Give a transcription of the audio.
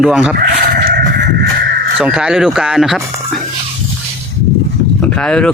ดวงครับ ส่งท้ายฤดูกาลนะครับ ส่งท้ายฤดู